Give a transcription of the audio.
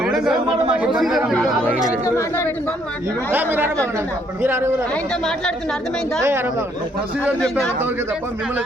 ఆయనతో మాట్లాడుతున్నా, అర్థమైందా? ప్రొసీజర్ చెప్పారు అంతవరకే తప్ప మిమ్మల్ని.